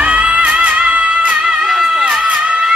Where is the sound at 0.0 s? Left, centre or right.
Right.